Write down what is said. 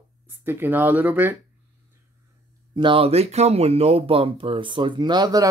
sticking out a little bit. Now, they come with no bumpers, so it's not that